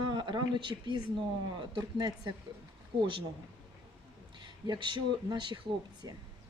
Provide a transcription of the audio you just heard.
Рано чи пізно торкнеться кожного. Якщо наші хлопці